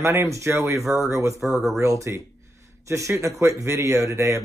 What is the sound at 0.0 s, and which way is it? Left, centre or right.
Speech, right.